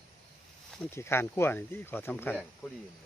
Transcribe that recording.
มันขี้คร้านคั่วนี่ติข้อสำคัญ แรงพอดี